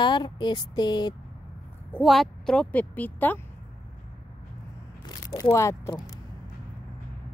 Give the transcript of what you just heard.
Cuatro pepita, cuatro.